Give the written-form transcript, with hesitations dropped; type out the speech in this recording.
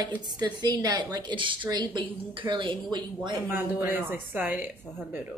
It's the thing that, like, it's straight, but you can curl it any way you want. And my daughter is excited for her little.